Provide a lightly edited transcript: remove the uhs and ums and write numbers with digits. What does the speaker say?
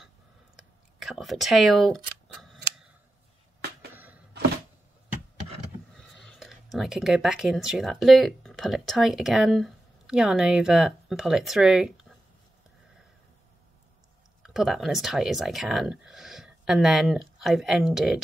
Cut off a tail. And I can go back in through that loop, pull it tight again, yarn over and pull it through. Pull that one as tight as I can. And then I've ended.